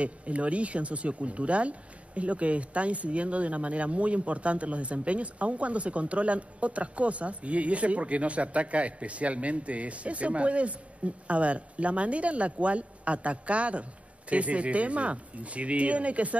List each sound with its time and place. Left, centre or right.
0.0 s speech: right